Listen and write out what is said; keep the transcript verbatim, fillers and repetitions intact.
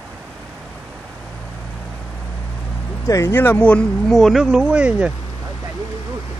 Chảy như là mùa mùa nước lũ ấy nhỉ.